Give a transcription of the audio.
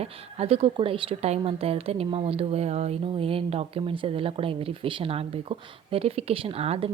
ಅದಕ್ಕೂ ಕೂಡ ಇಷ್ಟು ಟೈಮ್ ಅಂತ ಇರುತ್ತೆ. ನಿಮ್ಮ ಒಂದು ಏನು ಏನೇನು ಡಾಕ್ಯುಮೆಂಟ್ಸ್ ಅದೆಲ್ಲ ಕೂಡ ವೆರಿಫಿಕೇಷನ್ ಆಗಬೇಕು. ವೆರಿಫಿಕೇಷನ್ ಆದ.